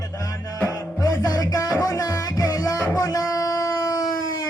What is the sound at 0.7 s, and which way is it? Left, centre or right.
Music, left.